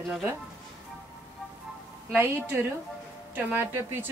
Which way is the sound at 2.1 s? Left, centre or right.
Right.